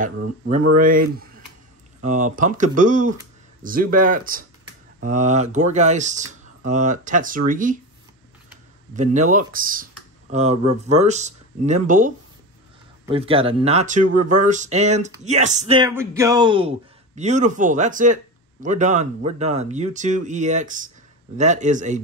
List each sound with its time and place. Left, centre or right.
0.0 s speech: right
8.9 s speech: right
13.1 s speech: centre